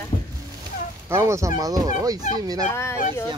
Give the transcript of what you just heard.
Vamos, Amador. Hoy sí, mira. Ay, Dios.